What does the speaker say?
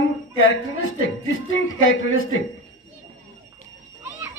Characteristic, distinct characteristic.